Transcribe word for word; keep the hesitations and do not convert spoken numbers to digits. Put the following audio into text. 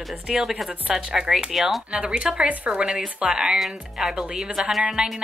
This deal because it's such a great deal. Now the retail price for one of these flat irons, I believe, is a hundred ninety-nine.